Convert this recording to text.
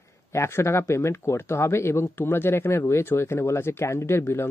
100 টাকা পেমেন্ট করতে হবে। এবং তোমরা যারা এখানে রয়েছো, এখানে বলা আছে ক্যান্ডিডেট বিলং।